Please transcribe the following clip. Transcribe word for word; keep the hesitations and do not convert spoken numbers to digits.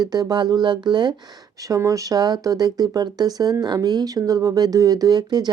ভালো লাগলে সমস্যা। তো দেখতেই পারতেছেন আমি সুন্দরভাবে ধুয়ে ধুয়ে একটি।